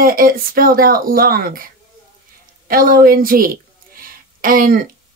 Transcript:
It spelled out long, Long. And